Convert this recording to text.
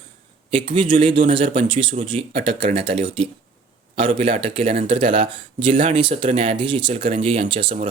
21 जुलै 2025 रोजी अटक करण्यात आली होती. आरोपीला अटक केल्यानंतर त्याला जिल्हा आणि सत्र न्यायाधीश इचलकरंजी यांच्यासमोर.